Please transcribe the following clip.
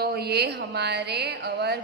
तो ये हमारे अवर।